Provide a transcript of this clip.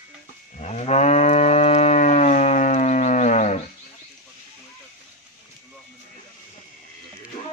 বয়স হয়েছে, কতটুকু ওয়েট আছে, সেগুলো আপনাদেরকে জানাবো।